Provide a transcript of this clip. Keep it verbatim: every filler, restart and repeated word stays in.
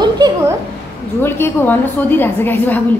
झोल के को झोल के को भनेर सोधिरहेको छ गाइज बाबुले।